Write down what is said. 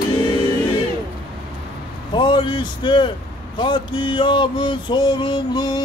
Paris'te katliamın sorumlu.